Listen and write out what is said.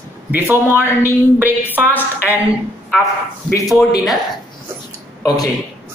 Before morning breakfast and before dinner. Okay.